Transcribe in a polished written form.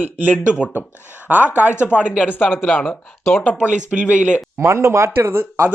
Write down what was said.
ലഡ്ഡു പൊട്ടും. ആ കാഴ്ചപ്പാടിൻ്റെ അടിസ്ഥാനത്തിലാണ് തോട്ടപ്പള്ളി സ്പിൽവേയിലെ മണ്ണ് മാറ്റരുത്, അത്